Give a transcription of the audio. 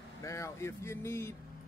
Now, if you need